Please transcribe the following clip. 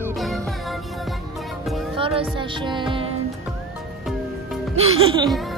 Photo session.